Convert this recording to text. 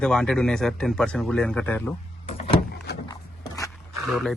Wanted ఉన్నాయి sir. 10% కూడా వెనక టైర్లు. డోర్లు.